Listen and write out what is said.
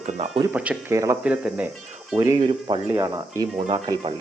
ഒരു പക്ഷെ കേരളത്തിലെ തന്നെ ഒരേയൊരു പള്ളിയാണ് ഈ മൂന്നാക്കൽ പള്ളി.